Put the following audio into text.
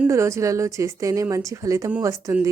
రోజులలో చేస్తేనే మంచి ఫలితము వస్తుంది.